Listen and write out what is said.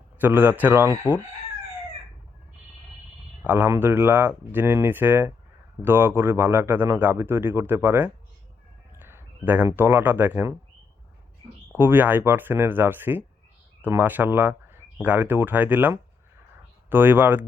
চলে যাচ্ছে রংপুর। আলহামদুলিল্লাহ, যিনি নিচে দোয়া করে ভালো একটা যেন গাভী তৈরি করতে পারে। দেখেন তলাটা দেখেন, খুবই হাই পার্সেন্টের জার্সি। তো মাশাল্লাহ গাড়িতে উঠাই দিলাম। তো এবার।